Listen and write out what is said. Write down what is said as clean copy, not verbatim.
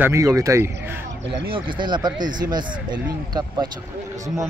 Amigo que está ahí. El amigo que está en la parte de encima es el Inca Pachacútec. Es un